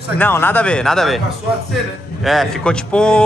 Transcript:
Não, nada a ver, nada a ver. Passou a ser, né? É, ficou tipo...